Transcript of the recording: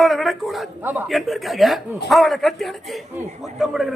அவளை விடக்கூடாது என்பதற்காக அவளை கட்டி அணைச்சு முத்தம் கொடுக்கிற.